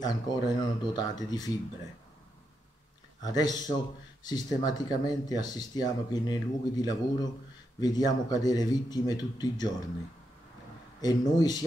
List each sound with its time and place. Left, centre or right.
0.0 s speech: centre
3.2 s speech: centre
11.0 s speech: centre